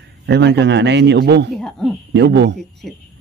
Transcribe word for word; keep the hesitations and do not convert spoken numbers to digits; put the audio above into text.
Ay man ka nga nay ni ubo. Diha, oh. Ni ubo. Sit, sit.